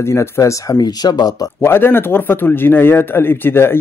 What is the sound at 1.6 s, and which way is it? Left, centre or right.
Speech, left.